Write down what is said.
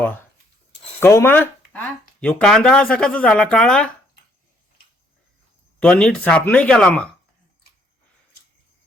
कौ मा? हा. ह्यो कांदा असा कसा झाला काळा? तो नीट साफ नाही केला मा.